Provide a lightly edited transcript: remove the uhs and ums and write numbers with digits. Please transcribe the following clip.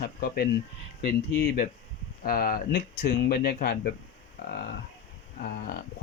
ครับก็เป็นกลิ่นที่แบบ นึกถึงบรรยากาศแบบ